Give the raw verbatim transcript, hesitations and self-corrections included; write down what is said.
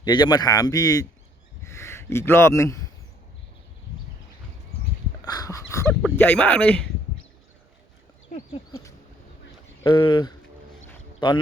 เดี๋ยวจะมาถามพี่ อีกรอบหนึ่ง มันใหญ่มากเลย เออ ตอน